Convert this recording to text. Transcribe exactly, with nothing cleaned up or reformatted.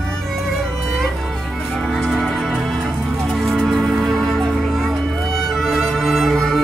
(no speech)